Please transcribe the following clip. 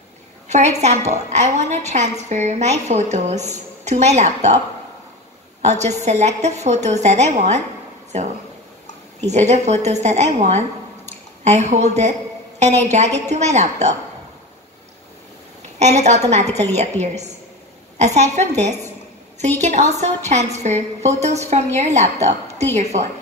For example, I want to transfer my photos to my laptop. I'll just select the photos that I want. So these are the photos that I want. I hold it and I drag it to my laptop, and it automatically appears. Aside from this, you can also transfer photos from your laptop to your phone.